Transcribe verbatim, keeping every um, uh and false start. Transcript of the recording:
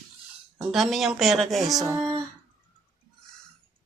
Ang dami niyang pera, guys, oh.